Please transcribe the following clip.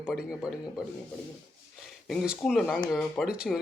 படிங்க படிங்க படிங்க படிங்க. எங்கள் ஸ்கூலில் நாங்கள் படித்த.